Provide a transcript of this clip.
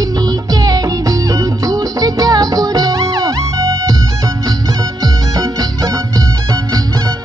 नी केरी वीरू झूठ जाबुनो।